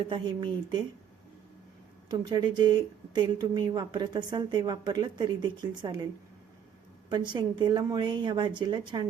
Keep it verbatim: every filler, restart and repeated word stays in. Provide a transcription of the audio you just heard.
आहे मी इथे. तुमच्याकडे जे तेल तुम्ही वापरत असाल ते वापरलं तरी देखील चालेल, पण शेंगतेलामुळे या भाजीला छान.